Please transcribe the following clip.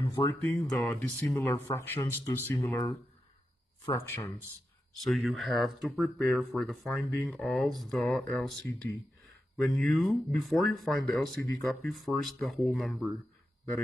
Converting the dissimilar fractions to similar fractions. So you have to prepare for the finding of the LCD. Before you find the LCD, copy first the whole number, that